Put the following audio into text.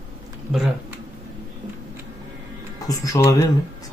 Bra. Pusmuş olabilir mi?